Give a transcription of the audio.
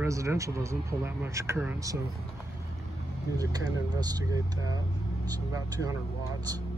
Residential doesn't pull that much current, so need to kind of investigate that. It's about 200 watts.